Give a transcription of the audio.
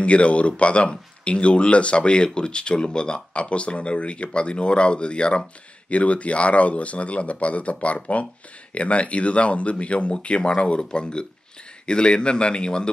என்கிற ஒரு பதம் இங்கு உள்ள சபையை குறித்து சொல்லும்போது தான். அப்போஸ்தலர் நடவடிக்கை 11வது அதிகாரம் 26வது வசனத்தில் அந்த பதத்தை பார்ப்போம். ஏன்னா இதுதான் வந்து மிக முக்கியமான ஒரு பங்கு. இதில் என்னென்னா, நீங்கள் வந்து